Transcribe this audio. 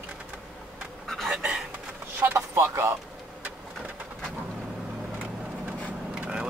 Shut the fuck up.